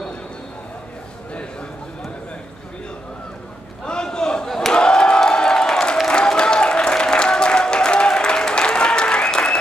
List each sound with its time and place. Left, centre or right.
3.8 s crowd: centre